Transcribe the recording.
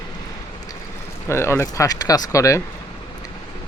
অনেক ফাস্ট কাজ করে।